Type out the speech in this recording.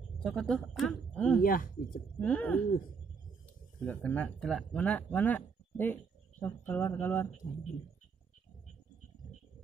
Cokot tuh. Iya, dicep. Enggak kena, kena mana mana? Dek, sok keluar keluar.